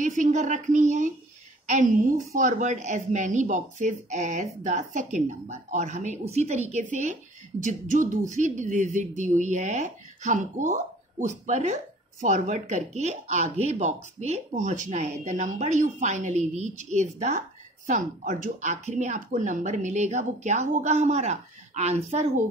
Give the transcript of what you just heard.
Finger रखनी है and move forward as many boxes as the second number. और हमें उसी तरीके से जो दूसरी डिजिट दी हुई है हमको उस पर फॉरवर्ड करके आगे बॉक्स पे पहुंचना है। The number you finally reach is the sum. और जो आखिर में आपको नंबर मिलेगा वो क्या होगा, हमारा आंसर होगा।